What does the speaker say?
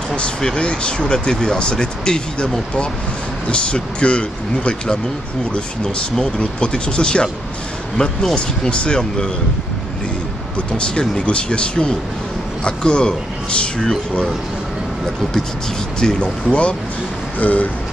Transféré sur la TVA. Ça n'est évidemment pas ce que nous réclamons pour le financement de notre protection sociale. Maintenant, en ce qui concerne les potentielles négociations, accords sur la compétitivité et l'emploi,